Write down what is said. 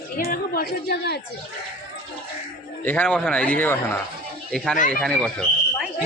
এখানে দেখো বসার জায়গা আছে। এখানে বসো না, এদিকে বসো না, এখানে এখানে বসো।